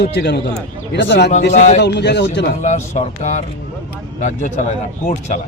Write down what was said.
হচ্ছে কেন তাহলে? এটা তো দেশের কোথাও অন্য জায়গায় হচ্ছে না। পশ্চিমবাংলার সরকার রাজ্য চালায় না, কোর্ট চালায়।